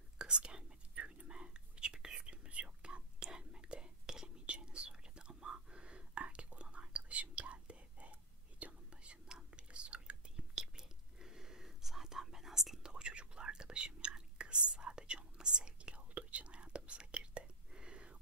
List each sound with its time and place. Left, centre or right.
0.2 s whispering: centre